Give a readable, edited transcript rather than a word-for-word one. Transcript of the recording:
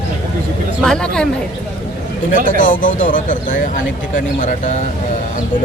मला काय माहीत. तुम्ही आता गावगाव दौरा करताय, अनेक ठिकाणी मराठा आंदोलन.